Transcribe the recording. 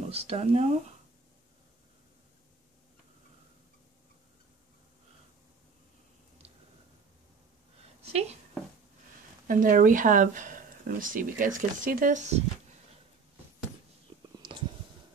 Almost done now. See? And there we have, let me see if you guys can see this.